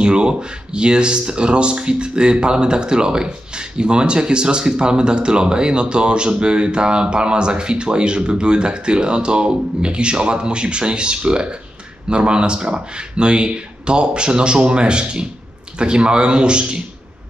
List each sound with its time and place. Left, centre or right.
0.0 s speech: right